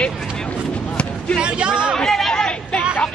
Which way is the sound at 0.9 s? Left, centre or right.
Left.